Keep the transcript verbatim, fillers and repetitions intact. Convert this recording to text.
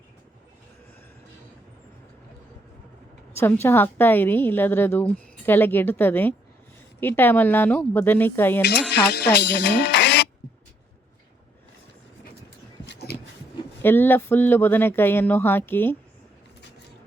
ಚಮಚ ಹಾಕ್ತಾ ಇರಿ, ಇಲ್ಲಾಂದರೆ ಅದು ಕೆಳಗೆ ಇಡ್ತದೆ. ಈ ಟೈಮಲ್ಲಿ ನಾನು ಬದನೆಕಾಯಿಯನ್ನು ಹಾಕ್ತಾ ಇದ್ದೇನೆ. ಎಲ್ಲ ಫುಲ್ಲು ಬದನೆಕಾಯಿಯನ್ನು ಹಾಕಿ.